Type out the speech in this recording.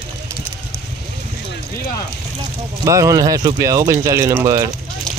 1260 રૂપિયા, 39 નંબર.